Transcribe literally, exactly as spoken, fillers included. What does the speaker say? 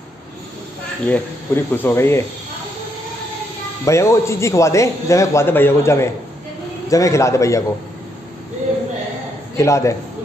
ये पूरी खुश हो गई है। भैया को चीज़ी खवा दे, जमे खवा दे भैया को, जमे जमे खिला दे भैया को, खिला दे।